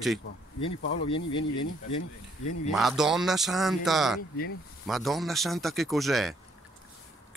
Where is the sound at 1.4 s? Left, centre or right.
Left.